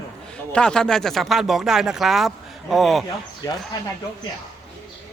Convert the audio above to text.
ถ้าท่านใดจะสัมภาษณ์บอกได้นะครับอ๋อ เดี๋ยวท่านนายกเนี่ย